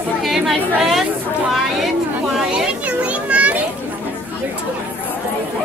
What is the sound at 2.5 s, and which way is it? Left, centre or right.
Children playing, right.